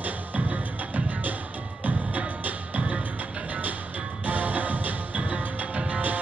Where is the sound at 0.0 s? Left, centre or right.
Right.